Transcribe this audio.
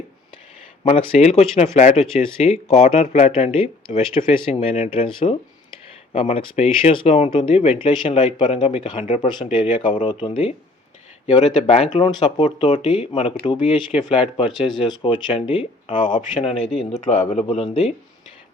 మనకు సేల్కి వచ్చిన ఫ్లాట్ వచ్చేసి కార్నర్ ఫ్లాట్ అండి. West facing main entrance. మనకు స్పేషియస్గా ఉంటుంది. వెంటిలేషన్, లైట్ పరంగా మీకు 100% ఏరియా కవర్ అవుతుంది. ఎవరైతే bank loan support తోటి మనకు 2 BHK flat purchase చేసుకోవచ్చండి. ఆ ఆప్షన్ అనేది ఇందులో అవైలబుల్ ఉంది.